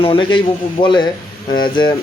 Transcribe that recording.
অনেকেই বলে যে।